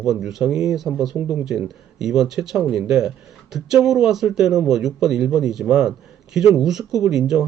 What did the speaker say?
5번 유성희, 3번 송동진, 2번 최창훈인데 득점으로 왔을 때는 뭐 6번, 1번이지만 기존 우수급을 인정.